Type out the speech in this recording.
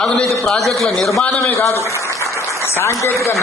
సాగునీటి ప్రాజెక్టుల నిర్మాణమే కాదు, సాంకేతిక.